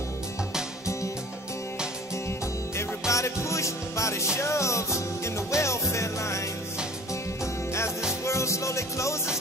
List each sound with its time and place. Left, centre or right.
3.1 s music: left
8.3 s music: left